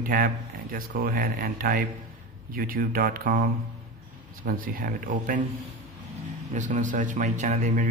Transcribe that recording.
Tab and just go ahead and type youtube.com. So once you have it open, I'm just going to search my channel name.